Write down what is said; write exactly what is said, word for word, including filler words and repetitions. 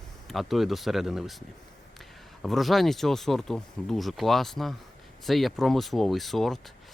а то й до середини весни. Врожайність цього сорту дуже класна. Це є промисловий сорт.